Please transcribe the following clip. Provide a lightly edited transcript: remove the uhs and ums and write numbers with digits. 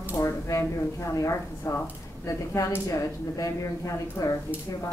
Court of Van Buren County, Arkansas, that the county judge and the Van Buren County Clerk is hereby